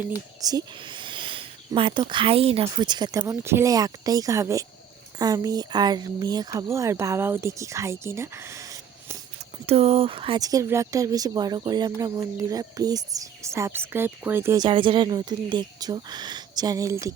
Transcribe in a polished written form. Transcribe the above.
নিচ্ছি। মা তো খাইই না ফুচকা, তেমন খেলে একটাই খাবে, আমি আর মেয়ে খাবো, আর বাবাও দেখি খায় কি না। তো আজকের ব্লগটা আর বেশি বড় করলাম না বন্ধুরা, প্লিজ সাবস্ক্রাইব করে দিও যারা যারা নতুন দেখছো চ্যানেলটি।